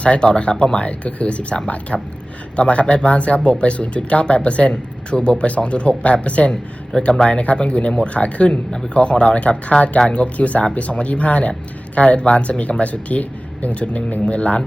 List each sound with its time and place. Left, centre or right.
0.0 s speech: left
6.9 s speech: left